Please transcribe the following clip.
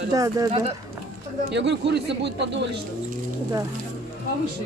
Да. Я говорю, курица будет подольше. Да. Повыше.